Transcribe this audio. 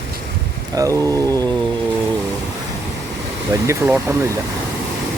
ഓ, വലിയ ഫ്ലോട്ടൊന്നുമില്ല.